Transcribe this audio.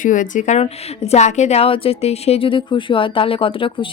হয়েছি, কারণ যাকে দেওয়া হচ্ছে সে যদি খুশি হয় তাহলে কতটা খুশি।